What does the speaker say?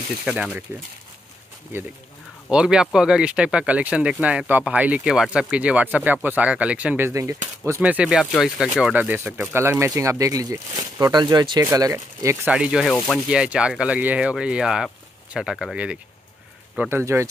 चीज़ का ध्यान रखिए। ये देखिए, और भी आपको अगर इस टाइप का कलेक्शन देखना है तो आप हाई लिख के व्हाट्सअप कीजिए, व्हाट्सअप पे आपको सारा कलेक्शन भेज देंगे, उसमें से भी आप चॉइस करके ऑर्डर दे सकते हो। कलर मैचिंग आप देख लीजिए, टोटल जो है 6 कलर है, एक साड़ी जो है ओपन किया है, 4 कलर ये है और ये आप छठा कलर, ये देखिए टोटल जो है।